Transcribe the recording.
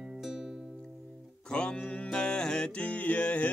Komme die.